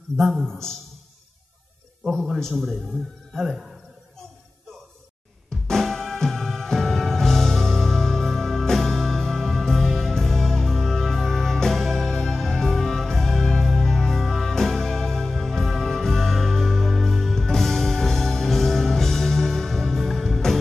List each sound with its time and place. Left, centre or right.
0.2 s a man's voice: centre
2.1 s a man's voice: centre
5.5 s music: centre